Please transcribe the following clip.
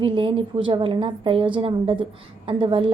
ఇవి లేని పూజ వలన ప్రయోజనం ఉండదు. అందువల్ల.